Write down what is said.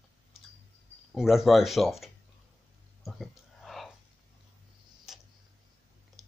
Oh, that's very soft. Okay.